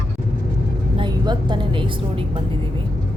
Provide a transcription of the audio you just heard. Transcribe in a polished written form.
ನಾವು ಇವಾಗ ತಾನೇ ನೈಸ್ ರೋಡಿಗೆ ಬಂದಿದ್ದೀವಿ.